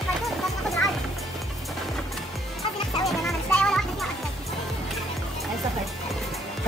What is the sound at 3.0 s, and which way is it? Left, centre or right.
Music, centre.